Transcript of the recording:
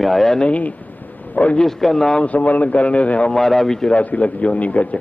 आया नहीं, और जिसका नाम स्मरण करने से हमारा भी 84 लाख योनि का।